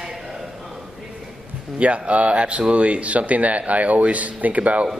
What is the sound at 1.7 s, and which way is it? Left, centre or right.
A man's voice, right.